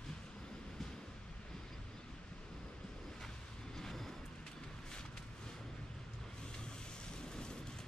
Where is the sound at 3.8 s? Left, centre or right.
Centre.